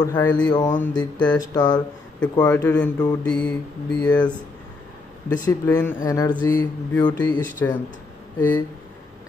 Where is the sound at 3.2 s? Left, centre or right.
Centre.